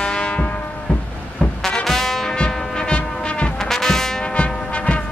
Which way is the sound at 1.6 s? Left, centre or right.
Centre.